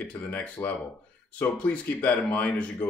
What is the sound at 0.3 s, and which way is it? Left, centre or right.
Speech, left.